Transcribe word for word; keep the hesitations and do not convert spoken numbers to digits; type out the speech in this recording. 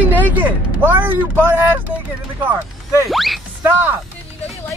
Naked! Why are you butt ass naked in the car? Babe, stop!